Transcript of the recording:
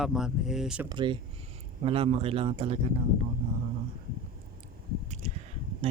Eh siyempre, ang halaman kailangan talaga ng ano na.